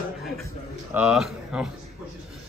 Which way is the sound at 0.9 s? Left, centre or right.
Centre.